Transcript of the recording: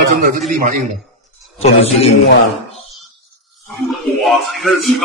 真的，这个立马硬了，重点是硬的。哇，这个。